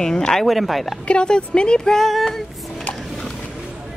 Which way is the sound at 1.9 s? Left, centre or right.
Centre.